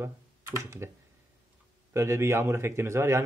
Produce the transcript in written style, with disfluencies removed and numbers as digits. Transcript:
Bu şekilde. Böyle bir yağmur efektimiz var. Yani